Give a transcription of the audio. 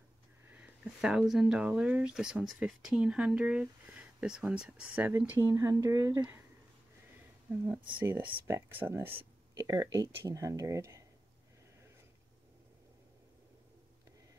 $1,000. This one's $1,500. This one's $1,700. And let's see the specs on this, or $1,800.